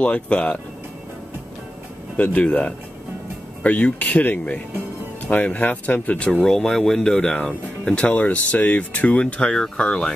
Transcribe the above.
Like that that do that. Are you kidding me? I am half tempted to roll my window down and tell her to save two entire car lengths.